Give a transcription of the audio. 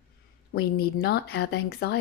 We need not have anxiety.